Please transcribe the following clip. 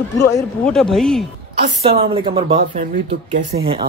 पूरा एयरपोर्ट है भाई। अस्सलाम वालेकुम अरबाब फैमिली, तो कैसे हैं?